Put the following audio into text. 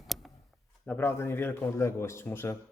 Naprawdę niewielką odległość muszę.